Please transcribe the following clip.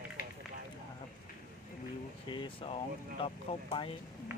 ครับ วิว K2 drop เข้าไป